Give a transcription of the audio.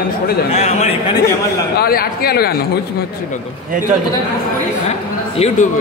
সরে যান। আমার এখানে কেমন লাগে? আরে আটকে গেল কেন? হচ্ছিল তো। হ্যাঁ, ইউটিউবে।